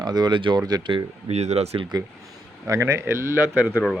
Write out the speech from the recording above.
അതുപോലെ ജോർജറ്റ്, വിചിത്ര സിൽക്ക്, അങ്ങനെ എല്ലാ തരത്തിലുള്ള.